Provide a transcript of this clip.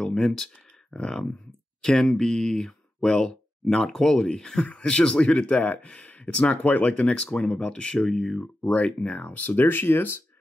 Mint can be, well, not quality. Let's just leave it at that. It's not quite like the next coin I'm about to show you right now. So there she is.